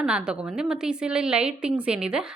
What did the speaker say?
ನಾನು ತೊಗೊಂಬಂದೆ. ಮತ್ತು ಈ ಸಲ ಲೈಟಿಂಗ್ಸ್ ಏನಿದೆ.